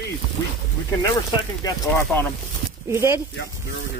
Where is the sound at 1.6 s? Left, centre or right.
Centre.